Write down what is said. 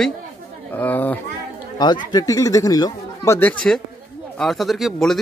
আজ প্র্যাকটিক্যালি দেখে নিল বা দেখছে, আর তাদেরকে বলে।